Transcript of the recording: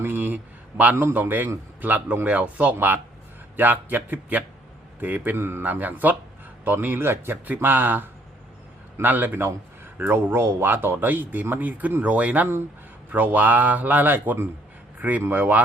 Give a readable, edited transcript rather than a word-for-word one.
นี้บ้านนมทองแดงพลัดลงแล้ว2 บาท จาก77ที่เป็นน้ำยางสด ตอนนี้เหลือ75นั่นแหละพี่น้อง เรารอว่าต่อได้ที่มันขึ้นรอยนั้น เพราะว่าหลายๆคนเคลมไว้ว่า